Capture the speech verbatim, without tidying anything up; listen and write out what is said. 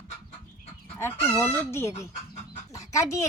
আর একটু হলুদ দিয়ে দিই, ঢাকা দিয়ে।